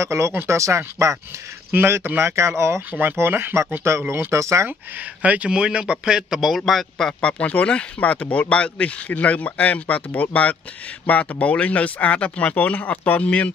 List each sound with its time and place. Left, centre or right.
0.0 s speech: right
1.7 s speech: right
3.0 s speech: right
3.9 s speech: right
4.3 s speech: right
5.2 s speech: right
6.4 s a man's voice: centre
7.2 s speech: left